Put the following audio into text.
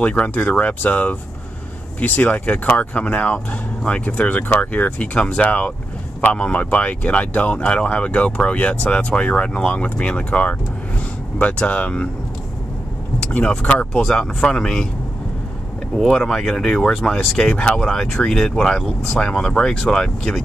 Run through the reps of, if you see like a car coming out, like if there's a car here, if he comes out, if I'm on my bike, and I don't have a GoPro yet, so that's why you're riding along with me in the car. But you know, if a car pulls out in front of me, what am I going to do? Where's my escape? How would I treat it? Would I slam on the brakes? Would I give it